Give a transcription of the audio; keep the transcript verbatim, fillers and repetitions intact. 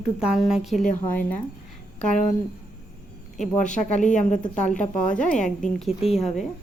একটু তাল না খেলে হয় না, কারণ এই বর্ষাকালেই আমরা তো তালটা পাওয়া যায়, একদিন খেতেই হবে।